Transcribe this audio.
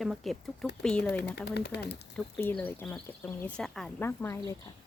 จะมาเก็บทุกๆ ปีเลยนะคะเพื่อนๆทุกปีเลยจะมาเก็บตรงนี้สะอาดมากมายเลยค่ะ